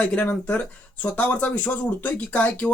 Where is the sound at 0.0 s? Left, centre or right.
Left.